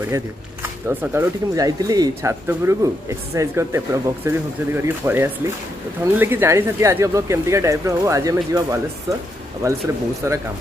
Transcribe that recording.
ବଢ଼ିଆ ଥିବ। ତ ସକାଳୁ ଉଠିକି ମୁଁ ଯାଇଥିଲି ଛାତ ଉପରକୁ ଏକ୍ସରସାଇଜ କରତେ, ପୁରା ବକ୍ସଦି ଫକ୍ସଦି କରିକି ପଳେଇ ଆସିଲି। ତ ଥମ୍ବନେଲ୍ ଦେଖି ଜାଣିଥାନ୍ତି ଆଜି ବ୍ଲଗ୍ କେମିତିକା ଟାଇପ୍ର ହେବ। ଆଜି ଆମେ ଯିବା ବାଲେଶ୍ୱର। ଆଉ ବାଲେଶ୍ୱରରେ ବହୁତ ସାରା କାମ।